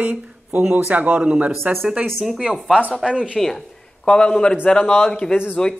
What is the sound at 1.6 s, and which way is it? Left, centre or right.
Speech, right.